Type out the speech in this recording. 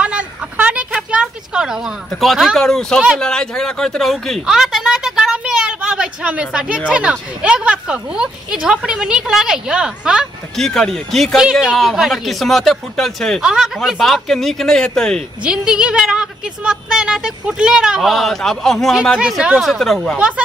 खाने खायब कि और किछु करब अहाँ? तऽ कथी करू, सबसे लड़ाई झगड़ा करैत रहू की? अहाँ तऽ नहि तऽ गरमे आयल आबै छै हमेशा, ठीक छै ने? एक बात कहू, ई झोपड़ी में नीक लागैया? हाँ तऽ की करिए, की करिए हम? हमर किस्मते फूटल छै, हमर बाप के नीक नहि हेतै। जिंदगी भरि अहाँके किस्मत नहि एनाहिते फुटले रहत। हां, आब अहूँ हमरा जैसे कोसैत रहू।